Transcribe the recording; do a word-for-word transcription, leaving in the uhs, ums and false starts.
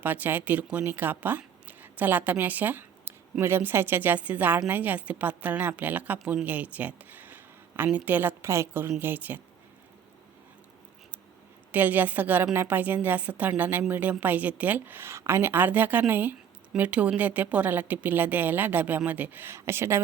कापाचे आहे, तिरकोणी कापा. चला आता मी अशा मिडियम साईजच्या, जास्ती जाड नाही जास्ती पातळ नाही, आपल्याला कापून घ्यायचे आहेत आणि तेलात फ्राय करून घ्यायचे आहेत. तेल जास्त गरम नाही पाहिजे आणि जास्त थंड नाही, मीडियम पाहिजे तेल. आणि अर्ध्या का नाही मी ठेवून देते पोराला टिफिनला द्यायला डब्यामध्ये. अशा डब्या.